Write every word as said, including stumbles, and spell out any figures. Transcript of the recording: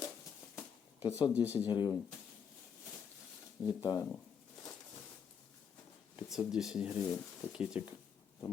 п'ятсот десять гривень. Вітаємо. п'ятсот десять гривень пакетик.